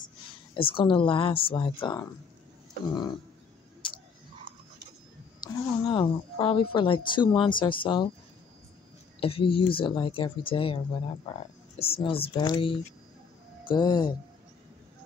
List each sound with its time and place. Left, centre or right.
0.6 s speech: left
5.4 s speech: centre
9.2 s speech: left
11.8 s speech: left